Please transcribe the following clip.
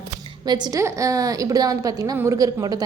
வச்சுட்டு இப்படி தான் வந்து பார்த்திங்கன்னா முருகருக்கு மட்டும்.